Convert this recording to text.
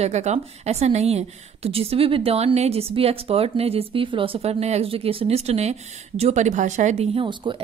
का काम, ऐसा नहीं है। तो जिस भी विद्वान ने, जिस भी एक्सपर्ट ने, जिस भी फिलोसोफर ने, एजुकेशनिस्ट ने जो परिभाषाएं दी हैं उसको